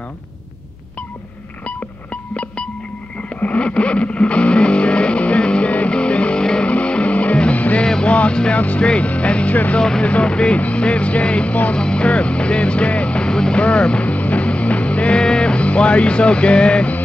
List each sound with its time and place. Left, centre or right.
3.5 s music: left
6.7 s music: left
7.8 s music: centre
8.1 s music: left
8.8 s speech: left
9.8 s vehicle: centre
10.6 s music: left
11.7 s vehicle: left
13.3 s speech: centre
13.6 s music: left